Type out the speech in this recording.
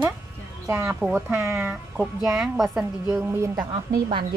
ណាចាព្រោះថាគ្រប់យ៉ាងបើសិនជាយើងមានទាំងអស់នេះបាន។